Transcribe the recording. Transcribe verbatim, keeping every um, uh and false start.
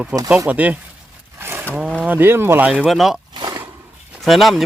ฝนตกว่าติ อ๋อดีมันบ่ไหลไปเบิดเนาะ ใส่น้ำอยู่.